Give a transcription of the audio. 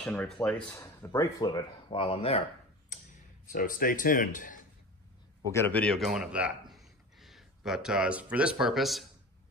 And replace the brake fluid while I'm there. So stay tuned. We'll get a video going of that. But for this purpose,